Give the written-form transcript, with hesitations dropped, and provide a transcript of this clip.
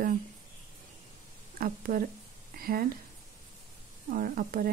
Upper head or upper.